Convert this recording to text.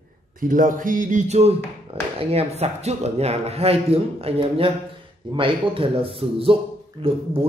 Thì là khi đi chơi, anh em sạc trước ở nhà là 2 tiếng anh em nhé, thì máy có thể là sử dụng được 4.